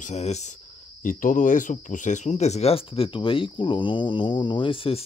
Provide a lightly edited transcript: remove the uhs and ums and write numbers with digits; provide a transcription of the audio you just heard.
O sea, y todo eso pues es un desgaste de tu vehículo, no es.